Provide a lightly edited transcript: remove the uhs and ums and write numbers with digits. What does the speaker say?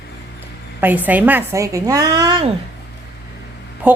ไปไสมาไสก็ยัง พก